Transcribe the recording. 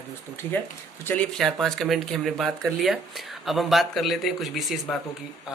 दोस्तों, ठीक है। तो चलिए 4-5 कमेंट की हमने बात कर लिया, अब हम बात कर लेते हैं कुछ विशेष बातों की।